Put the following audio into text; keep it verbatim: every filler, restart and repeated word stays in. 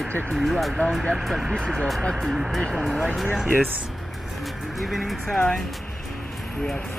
Taking you around. Actually, this is our first impression right here. Yes. In the evening time, we are.